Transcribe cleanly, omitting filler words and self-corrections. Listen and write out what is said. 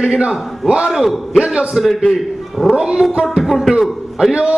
కలిగిన వారు ఏం చేస్తున్నారంటే రొమ్ము కొట్టుకుంటూ అయ్యో.